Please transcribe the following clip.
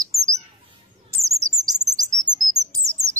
(no speech)